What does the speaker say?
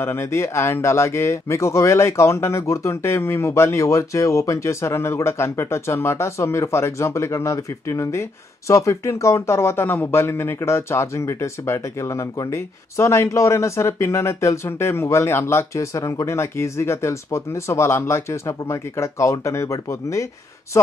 అనేది. అండ్ అలాగే మీకు ఒకవేళ ఈ కౌంట్ అనేది గుర్తుంటే మీ మొబైల్ని ఎవరు ఓపెన్ చేశారనేది కూడా కనిపెట్టచ్చు అనమాట. సో మీరు ఫర్ ఎగ్జాంపుల్ ఇక్కడ నాది 15 ఉంది. సో 15 కౌంట్ తర్వాత నా మొబైల్ని నేను ఇక్కడ ఛార్జింగ్ పెట్టేసి బయటకు వెళ్ళాను అనుకోండి. సో నా ఇంట్లో ఎవరైనా సరే పిన్ అనేది తెలుసుంటే మొబైల్ని అన్లాక్ చేశారనుకోండి, నాకు ఈజీగా తెలిసిపోతుంది. సో వాళ్ళు అన్లాక్ చేసినప్పుడు మనకి ఇక్కడ కౌంట్ అనేది పడిపోతుంది. సో